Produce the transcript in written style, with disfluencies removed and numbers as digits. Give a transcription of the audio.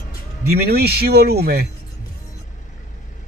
Diminuisci volume.